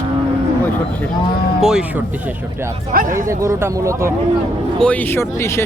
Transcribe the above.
65 66। আচ্ছা, এই যে গরুটা মূলত 65।